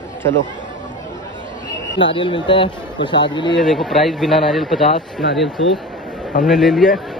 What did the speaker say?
चलो नारियल मिलता है प्रसाद के लिए। ये देखो प्राइस, बिना नारियल 50, नारियल 100, हमने ले लिया है।